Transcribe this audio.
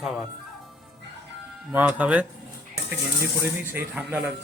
খাবার মা খাবে। একটা গেঞ্জি পরে নিই, সেই ঠান্ডা লাগছে।